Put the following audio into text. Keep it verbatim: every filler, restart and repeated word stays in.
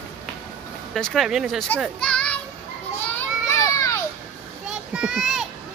Subscribe macam mana subscribe? Subscribe. Like. Subscribe.